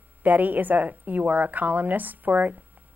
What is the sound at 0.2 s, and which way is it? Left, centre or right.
A woman's voice, right.